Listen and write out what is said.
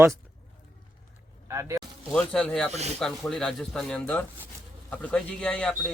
મસ્ત. આ હોલસેલ છે. આપણી દુકાન ખોલી રાજસ્થાનની અંદર. આપણે કઈ જગ્યાએ આપણે?